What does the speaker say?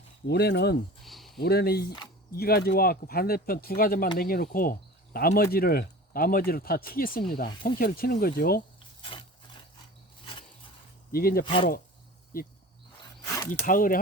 올해는 이 가지와 그 반대편 두 가지만 남겨놓고 나머지를 다 치겠습니다. 통째로 치는 거죠. 이게 이제 바로 이 가을에.